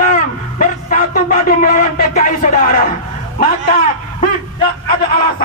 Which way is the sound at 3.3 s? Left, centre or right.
Left.